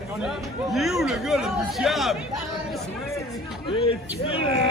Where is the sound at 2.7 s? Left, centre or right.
Centre.